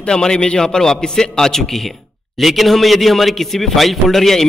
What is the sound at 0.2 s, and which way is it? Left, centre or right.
A man's voice, left.